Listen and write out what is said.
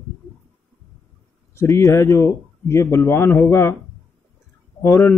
शरीर है जो ये बलवान होगा और।